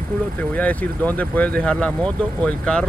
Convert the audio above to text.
Te voy a decir dónde puedes dejar la moto o el carro.